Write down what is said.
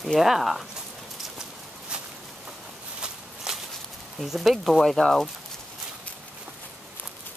Yeah. He's a big boy, though.